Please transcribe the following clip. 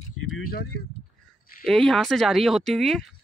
ये भी जा रही है, ये यहाँ से जा रही है होती हुई।